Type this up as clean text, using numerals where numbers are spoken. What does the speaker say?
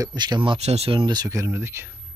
Sökmüşken map sensörünü de sökelim dedik.